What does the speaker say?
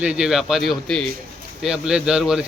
जे व्यापारी होते ते आपले दरवर्षी.